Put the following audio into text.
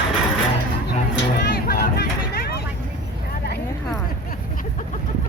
ญาตของท่านด้วยนะครับ นี่ค่ะ